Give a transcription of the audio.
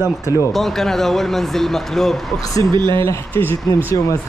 مقلوب. Donc أنا هذا هو المنزل المقلوب، اقسم بالله الا حتى جيت نمشي وما.